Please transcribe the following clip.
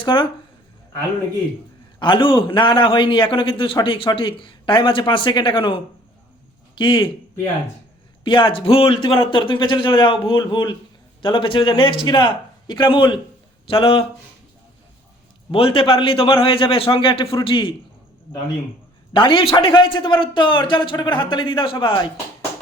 করো। আলু নাকি? আলু? না না, হয়নি এখনো, কিন্তু সঠিক সঠিক। টাইম আছে 5 সেকেন্ড এখনো। কি? পেঁয়াজ। পেঁয়াজ ভুল তোমার উত্তর, তুমি পেছনে চলে যাও। ভুল ভুল, চলো পেছনে যাও। নেক্সট কিনা? ইকরামুল, চলো, বলতে পারলি তোমার হয়ে যাবে সঙ্গে একটা ফ্রুটি। ডালিম। ডালিম সঠিক হয়েছে তোমার উত্তর। চলো ছোট করে হাততালি দিয়ে দাও সবাই।